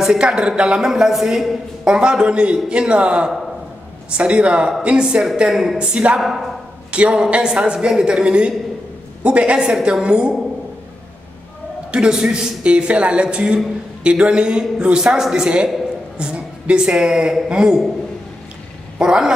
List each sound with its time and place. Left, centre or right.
0.0 s a man's voice: centre
1.9 s a man's voice: centre
5.8 s speech: centre
6.1 s a woman's voice: centre
6.9 s a man's voice: centre
11.9 s a man's voice: centre
18.9 s a man's voice: centre